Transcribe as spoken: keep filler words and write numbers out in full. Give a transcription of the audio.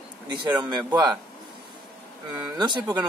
Dixéronme: "Buah, mm, non sei por que non.